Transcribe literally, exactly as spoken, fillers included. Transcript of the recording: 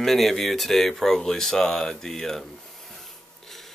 Many of you today probably saw the um,